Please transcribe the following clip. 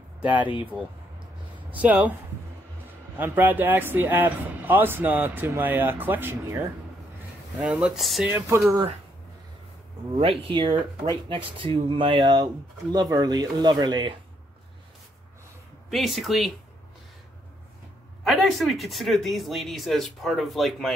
That evil. So, I'm proud to actually add Asuna to my collection here. And let's say I put her right here, right next to my Loverly. Basically, I'd actually consider these ladies as part of like my